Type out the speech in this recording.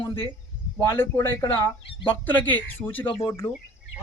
ఉంది. వాళ్ళు కూడా ఇక్కడ భక్తులకి సూచిక బోర్డులు.